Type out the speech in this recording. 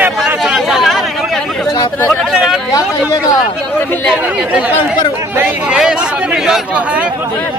क्या कहिएगा? नहीं, ये सभी लोग जो है।